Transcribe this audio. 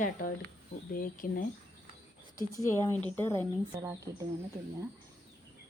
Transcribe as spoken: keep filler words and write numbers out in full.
കേട്ടോ ഉപയോഗിക്കുന്നത്. സ്റ്റിച്ച് ചെയ്യാൻ വേണ്ടിയിട്ട് റണ്ണിങ് ആക്കിയിട്ട് ഞാൻ തുന്നുക.